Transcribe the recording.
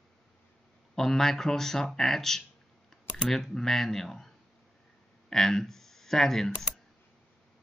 On Microsoft Edge, click Menu and Settings.